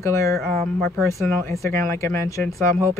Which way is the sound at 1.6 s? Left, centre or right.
Left.